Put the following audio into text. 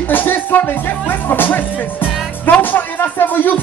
The disc on the gift list for Christmas. No frontin', I said, well, you.